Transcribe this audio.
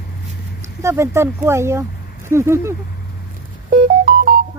ก็เป็นต้นกล้วยอยู่